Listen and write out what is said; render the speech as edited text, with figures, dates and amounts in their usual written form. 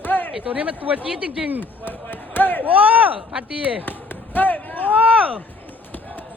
ไอตัวนี้มันตัวจี๊ดจริงๆ โอ้พันตี โอ้